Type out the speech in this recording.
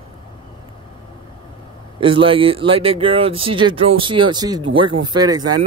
It's like that girl, she just drove, she's working for FedEx. I